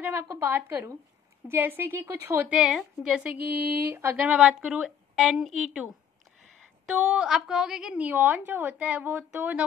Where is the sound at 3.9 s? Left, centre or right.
Right.